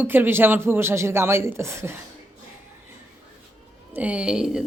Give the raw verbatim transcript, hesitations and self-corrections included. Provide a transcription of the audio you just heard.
দুঃখের বিষয়, আমার ফুফু শাশুড়ি কামাই দিতেছে। এই যে।